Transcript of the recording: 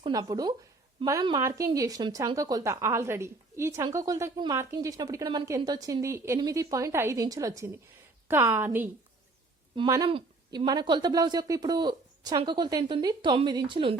కున్నప్పుడు మనం మార్కింగ్ చేసినాం చంక కొలత ఆల్రెడీ. ఈ చంక కొలతకి మార్కింగ్ చేసినప్పుడు ఇక్కడ మనకి ఎంత వచ్చింది? 8.5 ఇంచులు వచ్చింది. కానీ మనం మన కొలత బ్లౌజ్ యొక్క ఇప్పుడు చంక కొలత ఎంత ఉంది? 9 ఇంచులు ఉంది.